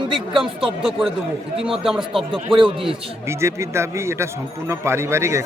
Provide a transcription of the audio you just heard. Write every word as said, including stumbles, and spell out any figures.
নন্দীগ্রাম স্তব্ধ করে দেবো। ইতিমধ্যে আমরা স্তব্ধ করেও দিয়েছি। বিজেপির দাবি এটা সম্পূর্ণ পারিবারিক।